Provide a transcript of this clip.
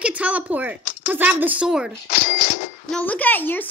Can teleport because I have the sword. No, look at your.